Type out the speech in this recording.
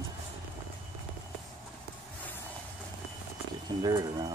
Kicking dirt around.